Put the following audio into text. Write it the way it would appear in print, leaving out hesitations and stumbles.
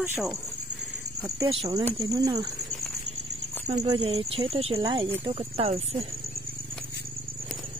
Sổ họ tia sổ lên thì nó nào mà bây giờ chế tôi chỉ lại thì tôi có tàu xí.